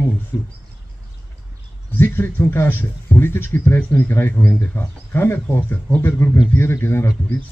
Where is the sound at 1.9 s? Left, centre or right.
Left.